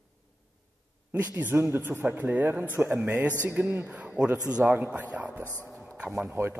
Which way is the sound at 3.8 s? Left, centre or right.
Centre.